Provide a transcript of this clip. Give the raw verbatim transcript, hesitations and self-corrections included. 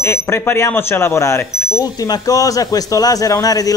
E prepariamoci a lavorare. Ultima cosa, questo laser ha un'area di